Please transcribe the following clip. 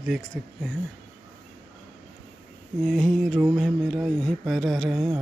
देख सकते हैं, यही रूम है मेरा, यहीं पर रह रहे हैं।